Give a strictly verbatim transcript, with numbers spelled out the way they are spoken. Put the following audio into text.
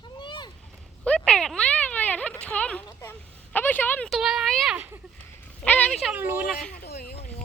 เฮ้ยแปลกมากเลยอ่ะท่านผู้ชม ท่านผู้ชมตัวอะไรอ่ะ ถ้าท่านผู้ชมรู้นะคะ ถ้าดูอย่างนี้เหมือนงู